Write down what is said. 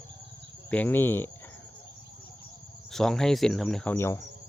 แปลงนี้2 ไร่เส้นครับเนี่ยข้าวเหนียว